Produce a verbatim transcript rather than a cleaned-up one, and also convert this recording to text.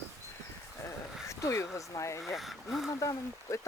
Е, Хто його знає, як. Ну, на даному етапі.